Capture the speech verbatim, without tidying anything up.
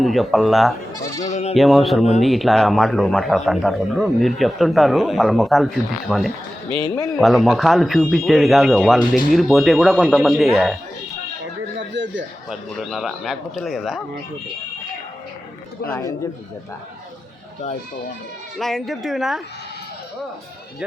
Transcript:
చెప్పాలా, ఏం అవసరం ఉంది ఇట్లా మాటలు మాట్లాడుతుంటారు వాళ్ళు. మీరు చెప్తుంటారు వాళ్ళ ముఖాలు చూపించమని. వాళ్ళ ముఖాలు చూపించేది కాదు, వాళ్ళ దగ్గరికి పోతే కూడా కొంతమంది. పదమూడున్నర మేకపోతలే కదా. నా ఏం చెప్తుంది జత? నా ఏం చెప్తివినా?